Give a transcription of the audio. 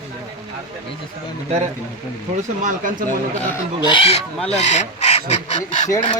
तर थोडंसं मालकांचं मनोगत आपण बघूया की मालक शेड.